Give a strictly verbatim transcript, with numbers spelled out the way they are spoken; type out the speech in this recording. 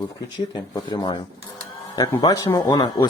Включити, потримаю. Як ми бачимо, вона ось.